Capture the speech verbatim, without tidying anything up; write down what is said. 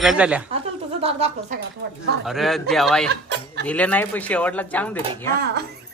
काय झाल्या? आता तुझं दार दाखव सगळ्यात मोठं. अरे देवा, दिले नाही पण शेवटला चांग दिले की हा. हा.